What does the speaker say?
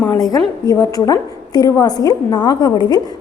மாலைகள் இவற்றுடன் திருவாசியில் நாக வடிவில்.